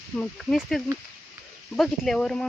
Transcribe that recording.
मग नुसते बघितल्यावर मग.